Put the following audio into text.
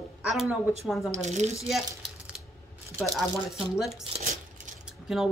I don't know which ones I'm going to use yet, but I wanted some lips. You can always